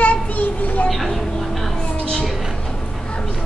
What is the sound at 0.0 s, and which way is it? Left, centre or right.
Child singing, left.